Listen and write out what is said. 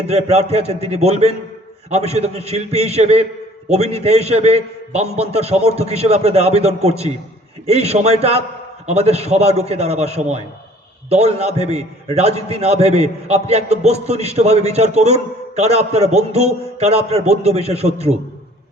কেন্দ্রের প্রার্থী আছেন তিনি বলবেন। আমি শুধু একজন শিল্পী হিসেবে, অভিনেতা হিসেবে, বামপন্থার সমর্থক হিসেবে আপনাদের আবেদন করছি, এই সময়টা আমাদের সবার রুখে দাঁড়াবার সময়। দল না ভেবে, রাজনীতি না ভেবে আপনি একদম বস্তুনিষ্ঠভাবে বিচার করুন, কারা আপনার বন্ধু, কারা আপনার বন্ধু বেশে শত্রু।